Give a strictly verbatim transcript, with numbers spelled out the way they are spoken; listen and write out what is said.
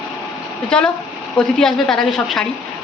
তো চলো, অতিথি আসবে তার আগে সব শাড়ি।